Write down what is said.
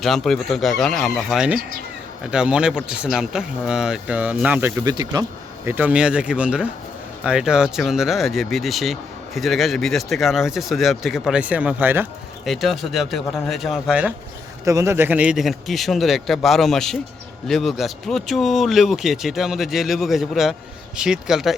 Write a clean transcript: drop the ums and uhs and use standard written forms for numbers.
Drum পরিবর্তন করার কারণে আমরা হয়নি। এটা মনে পড়তেছে নামটা, একটা নামটা একটু ব্যতিক্রম। এটাও মিয়াজাকি বন্ধুরা। আর এটা হচ্ছে বন্ধুরা যে বিদেশি খেজুরের গাছ, বিদেশ থেকে আনা হয়েছে, সৌদি আরব থেকে পাঠাইছে আমার ভাইরা। এটাও সৌদি আরব থেকে পাঠানো হয়েছে আমার ভাইরা। তো বন্ধুরা দেখেন, এই দেখেন কি সুন্দর একটা 12 মাসি লেবু গাছ, প্রচুর লেবু খেয়েছে। এটার মধ্যে যে লেবু খেয়েছে পুরো শীতকালটা।